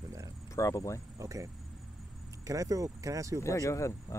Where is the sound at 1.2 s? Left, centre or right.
Right.